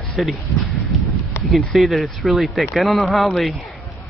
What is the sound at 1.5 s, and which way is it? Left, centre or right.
Speech, centre.